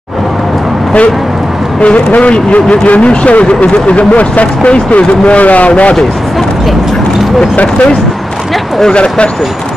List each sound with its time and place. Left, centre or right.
2.1 s speech: left
7.5 s speech: left
8.9 s speech: left